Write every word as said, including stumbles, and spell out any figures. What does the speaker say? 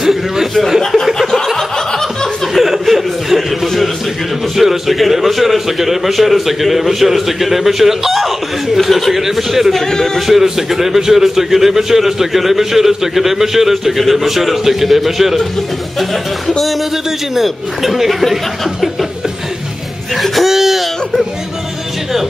I'm a division now.